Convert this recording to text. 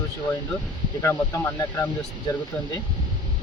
చూసి పోయిండు. ఇక్కడ మొత్తం అన్యక్రమం జరుగుతుంది.